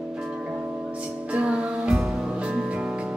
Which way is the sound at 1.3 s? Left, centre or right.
Centre.